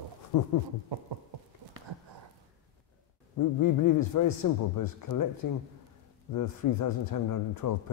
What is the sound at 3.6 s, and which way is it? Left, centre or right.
Speech, left.